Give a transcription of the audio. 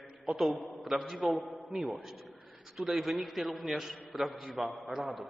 O tą prawdziwą miłość, z której wyniknie również prawdziwa radość.